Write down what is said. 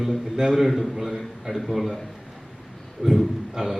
എല്ലാവരുമായിട്ടും വളരെ അടുപ്പമുള്ള ഒരു ആളാണ്.